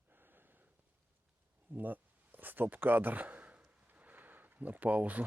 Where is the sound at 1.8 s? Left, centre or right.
Right.